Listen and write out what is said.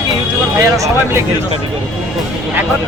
YouTuber ভাইয়ারা সবাই মিলে ঘিরে ধরছে। এখন।